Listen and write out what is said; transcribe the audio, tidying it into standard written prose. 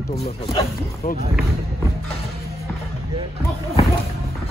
Tom.